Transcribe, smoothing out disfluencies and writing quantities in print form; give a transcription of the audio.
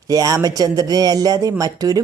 രാമചന്ദ്രനെ അല്ലാതെ മറ്റൊരു